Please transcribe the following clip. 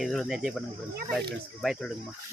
இது வந்து என்ஜாய் பண்ணுங்கள் friends. Bye friends, பாய் சொல்லுங்கம்மா.